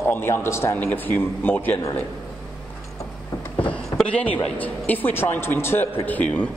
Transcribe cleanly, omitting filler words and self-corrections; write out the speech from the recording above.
On the understanding of Hume more generally. But at any rate, if we're trying to interpret Hume,